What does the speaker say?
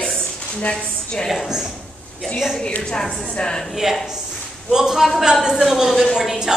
Next January. Yes. So you have to get your taxes done. Yes. We'll talk about this in a little bit more detail.